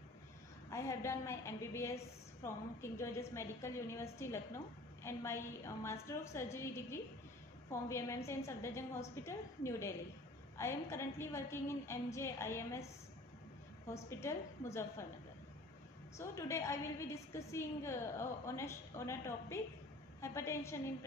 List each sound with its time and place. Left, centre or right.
0.7 s a woman's voice: centre
13.8 s a woman's voice: centre
16.2 s a woman's voice: centre